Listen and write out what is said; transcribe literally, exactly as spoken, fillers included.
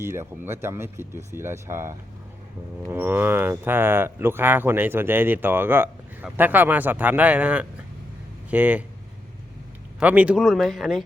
แหละผมก็จำไม่ผิดอยู่ศรีราชา อ๋อถ้าลูกค้าคนไหนสนใจติดต่อก็ ครับ ถ้าเข้ามาสอบถามได้นะฮะ โอเคเขามีทุกรุ่นไหมอันนี้